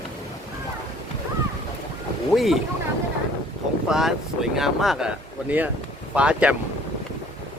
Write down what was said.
อุ้ย ท้องฟ้าสวยงามมากอ่ะ วันนี้ฟ้าแจ่ม